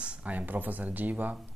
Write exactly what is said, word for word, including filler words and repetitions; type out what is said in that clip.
I am Professor Jeeva.